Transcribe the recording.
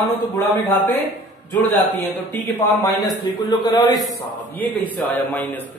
तो गुणा में घातें जुड़ जाती हैं, तो t के पावर -3। कुछ लोग कह रहे हैं अरे साहब ये कैसे आया -3।